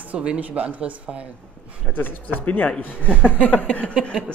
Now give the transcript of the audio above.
So wenig über Andres Veiel. Ja, das bin ja ich.